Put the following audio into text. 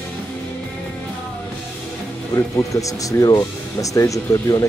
Prvi put kad sam svirao na stage to je bio.